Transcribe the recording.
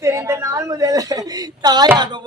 தெரிந்த நாள் முதல் தாயாக.